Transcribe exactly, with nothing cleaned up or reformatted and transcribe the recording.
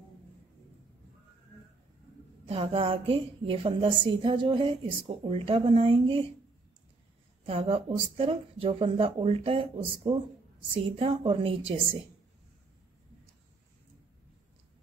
धागा आगे, ये फंदा सीधा जो है इसको उल्टा बनाएंगे, धागा उस तरफ, जो फंदा उल्टा है उसको सीधा और नीचे से।